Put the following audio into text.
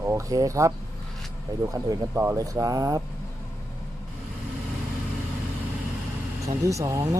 โอเคครับ ไปดูคันอื่นกันต่อเลยครับ คันที่2นะ